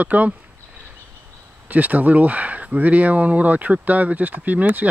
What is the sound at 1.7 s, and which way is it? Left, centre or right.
Speech, right.